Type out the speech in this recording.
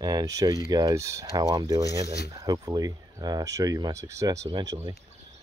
And show you guys how I'm doing it, and hopefully show you my success eventually.